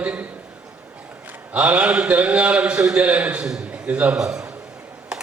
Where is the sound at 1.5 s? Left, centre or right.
Right.